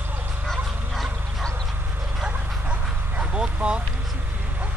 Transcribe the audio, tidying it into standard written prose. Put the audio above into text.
C'est bon, 30.